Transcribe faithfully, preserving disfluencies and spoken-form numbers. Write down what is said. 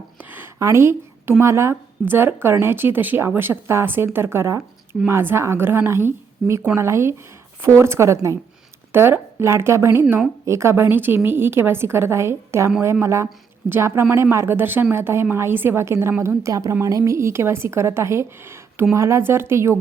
आणि तुम्हाला जर करण्याची तशी आवश्यकता असेल तर करा, माझा आग्रह नाही, मी कोणालाही फोर्स करत नाही. तर लाडक्या बहिणींनो, एका बहिणीची मी ई के वाय सी करत आहे, त्यामुळे मला ज्याप्रमाणे मार्गदर्शन मिळत आहे महा ई सेवा केंद्रामधून त्याप्रमाणे मी ई के वाय सी करत आहे. तुम्हाला जर ते योग्य.